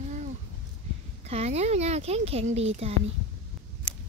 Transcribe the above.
ว ขายาวๆ แข็งๆ ดีจ้านี่